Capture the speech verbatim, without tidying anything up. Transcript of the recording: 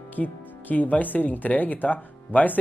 que, que vai ser entregue, tá? Vai ser